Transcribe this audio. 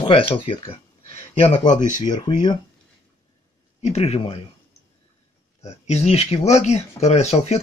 Сухая салфетка. Я накладываю сверху ее и прижимаю. Так. Излишки влаги, вторая салфетка.